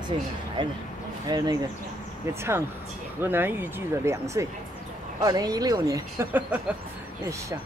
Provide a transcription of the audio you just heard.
岁的孩子，还有那个唱河南豫剧的2岁，2016年，那小。